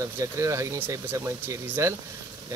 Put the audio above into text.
Salam sejahtera. Hari ini saya bersama Encik Rizal.